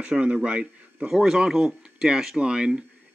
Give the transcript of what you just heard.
Shown on the right. The horizontal dashed line